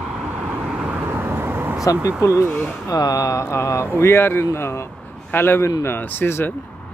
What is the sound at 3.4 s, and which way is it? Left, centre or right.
Speech, left.